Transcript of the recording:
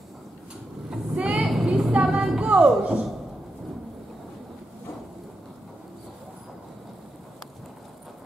C, visse ta main gauche.